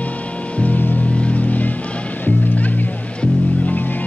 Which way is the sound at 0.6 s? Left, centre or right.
Left.